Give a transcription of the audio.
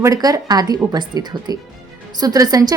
वडकर आदी उपस्थित होते. सूत्रसंचालन.